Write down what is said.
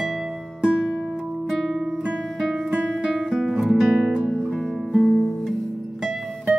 (no speech)